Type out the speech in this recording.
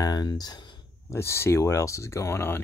And let's see what else is going on.